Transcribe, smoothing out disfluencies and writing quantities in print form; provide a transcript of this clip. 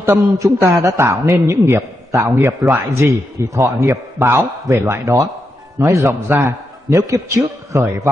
Tâm chúng ta đã tạo nên những nghiệp, tạo nghiệp loại gì thì thọ nghiệp báo về loại đó. Nói rộng ra, nếu kiếp trước khởi.